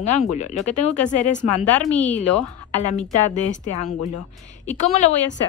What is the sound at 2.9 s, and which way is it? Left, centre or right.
Speech, left.